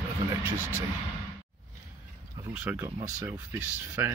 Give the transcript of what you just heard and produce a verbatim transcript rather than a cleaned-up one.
of electricity. I've also got myself this fan.